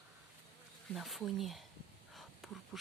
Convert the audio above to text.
На фоне.